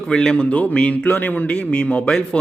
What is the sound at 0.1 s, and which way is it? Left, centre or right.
A man's voice, centre.